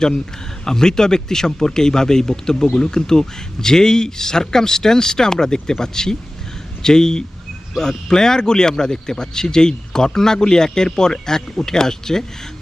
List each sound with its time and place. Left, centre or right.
0.6 s speech: centre